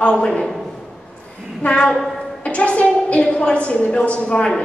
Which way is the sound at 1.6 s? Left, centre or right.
Left.